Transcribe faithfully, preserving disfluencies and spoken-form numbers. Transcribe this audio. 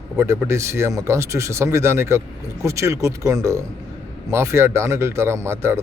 ಒಬ್ಬ deputy C M constitution ಸಂವಿಧಾನಿಕ ಕುರ್ಚಿಲಿ ಕೂತ್ಕೊಂಡು ಮಾಫಿಯಾ ಡಾನ್ಗಳ ಥರ ಮಾತಾಡಿದ್ರೆ.